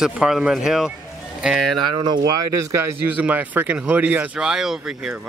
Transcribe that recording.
To Parliament Hill, and I don't know why this guy's using my freaking hoodie as dry over here,